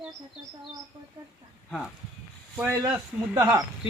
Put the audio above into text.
खताचा वापर करता? हां, पहिलाच मुद्दा हा.